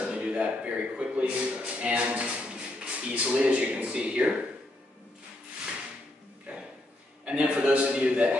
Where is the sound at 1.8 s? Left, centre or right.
Right.